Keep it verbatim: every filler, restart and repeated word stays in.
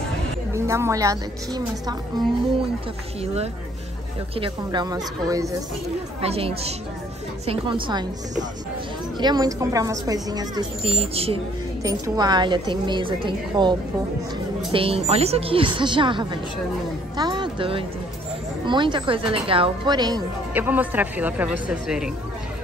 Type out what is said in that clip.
Vim dar uma olhada aqui, mas tá muita fila. Eu queria comprar umas coisas, mas, gente, sem condições. Queria muito comprar umas coisinhas do Stitch. Tem toalha, tem mesa, tem copo, tem... Olha isso aqui, essa jarra, velho. Tá doido. Muita coisa legal. Porém, eu vou mostrar a fila pra vocês verem.